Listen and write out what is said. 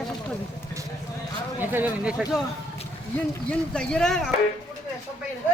Yen যাইয়েরে।